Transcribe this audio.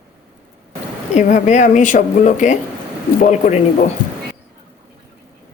এভাবে আমি সবগুলোকে বল করে নিব।